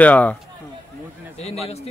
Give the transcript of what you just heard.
अच्छा।